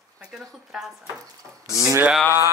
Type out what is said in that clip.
Wij kunnen goed praten. Ja.